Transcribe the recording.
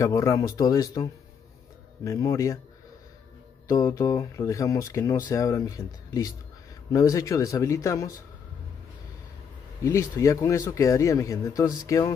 Borramos todo esto, memoria, todo lo dejamos que no se abra, mi gente. Listo. Una vez hecho, deshabilitamos y listo, ya con eso quedaría, mi gente. Entonces, ¿qué vamos